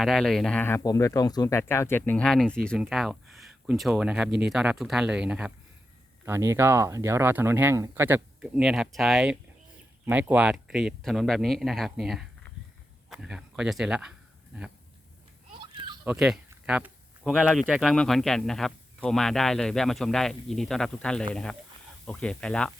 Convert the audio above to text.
ได้เลยนะฮะหาผมโดยตรง 0897151409 คุณโชนะครับ ยินดีต้อนรับทุกท่านเลยนะครับ ตอนนี้ก็เดี๋ยวรอถนนแห้งก็จะเนี่ยนะครับใช้ ไม้กวาดกรีดถนนแบบนี้นะครับเนี่ย นะครับก็จะเสร็จแล้วนะครับ โอเคครับโครงการเราอยู่ใจกลางเมืองขอนแก่นนะครับ โทรมาได้เลยแวะมาชมได้ยินดีต้อนรับทุกท่านเลยนะครับ โอเคไปแล้ว